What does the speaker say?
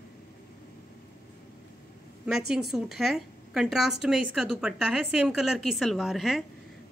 Matching suit है, contrast में इसका दुपट्टा है, सेम कलर की सलवार है।